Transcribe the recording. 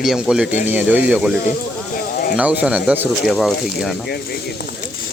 Medium ક્વોલિટીની, જોઈ low quality. 910 રૂપિયા ભાવ થઈ ગયો આનો.